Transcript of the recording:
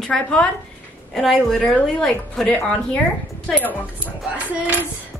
Tripod, and I literally like put it on here. So I don't want the sunglasses.